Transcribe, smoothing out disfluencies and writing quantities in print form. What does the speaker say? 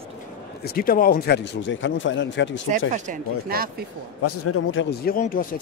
Es gibt aber auch ein fertiges Flugzeug. Ich kann unverändert ein fertiges Flugzeug. Selbstverständlich, nach wie vor. Was ist mit der Motorisierung? Du hast jetzt